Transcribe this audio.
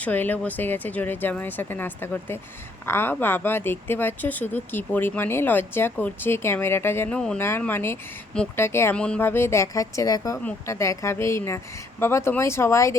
সোহেলও বসে গেছে জোরের জামাইয়ের সাথে নাস্তা করতে। বাবা, দেখতে পাচ্ছ শুধু কি পরিমাণে লজ্জা করছে, ক্যামেরাটা যেন ওনার মানে মুখটাকে এমনভাবে দেখাচ্ছে, দেখো মুখটা দেখাবেই না। বাবা তোমায় সবাই।